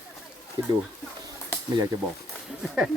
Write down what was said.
คิดดู ไม่อยากจะบอก